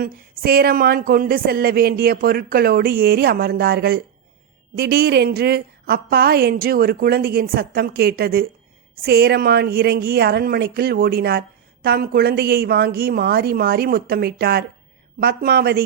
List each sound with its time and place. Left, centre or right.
0.0 s speech: right